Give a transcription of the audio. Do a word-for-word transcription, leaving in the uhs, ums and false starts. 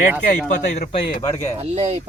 ರೇಟ್ಗೆ ಇಪ್ಪತ್ತೈದು ರೂಪಾಯಿ ಬಾಡಿಗೆ. ಅಲ್ಲೇ.